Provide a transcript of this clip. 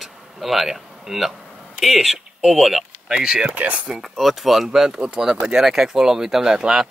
Na várjál. Na. És óvoda. Meg is érkeztünk. Ott van bent, ott vannak a gyerekek, valamit nem lehet látni.